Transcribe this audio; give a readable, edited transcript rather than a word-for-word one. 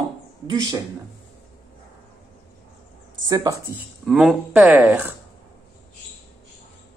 Duchenne. C'est parti. Mon père.